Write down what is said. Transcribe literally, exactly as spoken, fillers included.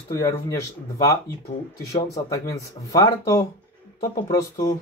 Kosztuje również dwa i pół tysiąca, tak więc warto to po prostu.